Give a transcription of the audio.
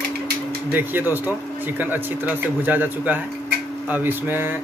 देखिए दोस्तों, चिकन अच्छी तरह से भुजा जा चुका है। अब इसमें।